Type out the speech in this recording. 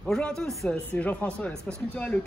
Bonjour à tous, c'est Jean-François, l'espace culturel Le.